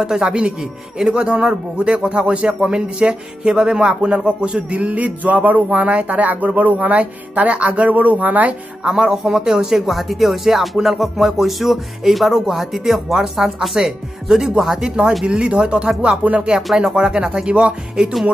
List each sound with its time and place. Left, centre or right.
0.0 s speech: centre; by 8.5 s right
8.8 s speech: centre
9.4 s music: centre
14.6 s speech: centre
14.9 s speech: centre